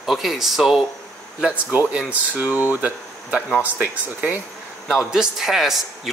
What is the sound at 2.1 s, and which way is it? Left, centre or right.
Speech, right.